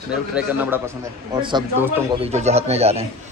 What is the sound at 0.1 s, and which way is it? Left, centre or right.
A man's voice, centre.